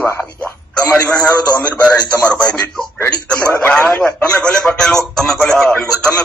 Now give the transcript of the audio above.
આવી ગયા. તમારી પાસે આવે તો અમીર બારાડી તમારો ભાઈ બેઠો. રેડી? તમે ભલે પટેલ હો, તમે ભલે પટેલ હો, તમે ભલે પટેલ હો, તમે.